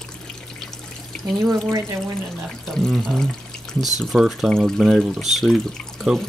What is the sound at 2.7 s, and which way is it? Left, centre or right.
Speech, centre.